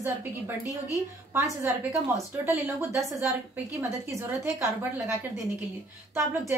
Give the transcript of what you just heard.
रुपये की बंडी होगी, 5,000 रुपये का माउस। टोटल इन लोगों को 10,000 रुपये की मदद की जरूरत है कारोबार लगा कर देने के लिए। तो आप लोग।